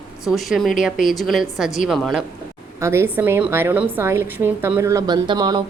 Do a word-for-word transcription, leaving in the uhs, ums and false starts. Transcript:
Social media പേജുകളിൽ സജീവമാണ്. അതേസമയം അരുണും സായിലക്ഷ്മിയും തമ്മിലുള്ള ബന്ധമാണോ?